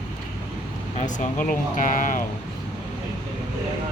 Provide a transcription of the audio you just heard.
ขาสองก็ลงกาว